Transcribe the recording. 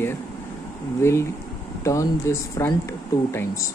Here we'll turn this front 2 times.